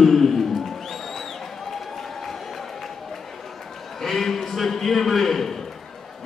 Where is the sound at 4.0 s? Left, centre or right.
Centre.